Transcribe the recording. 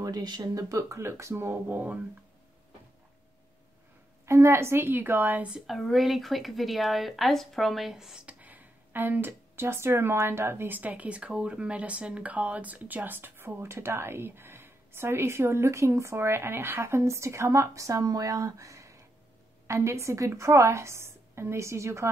Edition. The book looks more worn. And that's it, you guys. A really quick video as promised. And just a reminder, this deck is called Medicine Cards Just for Today. So if you're looking for it and it happens to come up somewhere and it's a good price and this is your kind